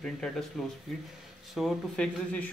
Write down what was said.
Print at a slow speed. So to fix this issue,